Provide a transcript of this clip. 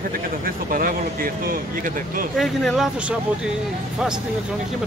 Είχατε καταθέσει το παράβολο και γι' αυτό βγήκατε εκτός. Έγινε λάθος από τη φάση την ηλεκτρονική.